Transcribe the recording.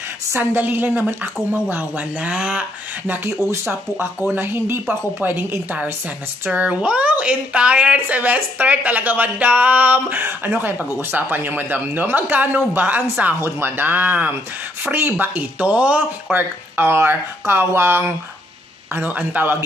Sandali lang naman ako mawawala. Nakiusap po ako na hindi po ako pwedeng entire semester. Wow! Entire semester talaga, madam! Ano kaya pag-uusapan niyo, madam, no? Magkano ba ang sahod, madam? Free ba ito? Or kawang, ano ang tawag?